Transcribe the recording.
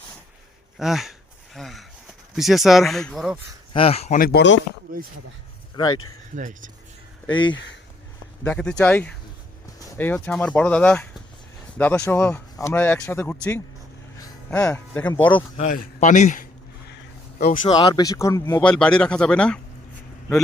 PCS sir. অনেক বরফ। হ্যাঁ, অনেক বরফ। পুরোই সাদা। রাইট। রাইট। এই দেখাতে চাই, এই হচ্ছে আমার বড় দাদা, দাদা সহ আমরা একসাথে ঘুরছি। হ্যাঁ, দেখেন বরফ, পানি। অবশ্য আর বেশিক্ষণ মোবাইল বাইরে রাখা যাবে না।